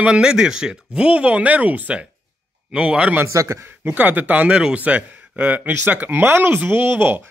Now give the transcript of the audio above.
Man nediršiet, Volvo nerūsē. Nu, Armands saka, nu kā tad tā nerūsē? Viņš saka, man uz Volvo.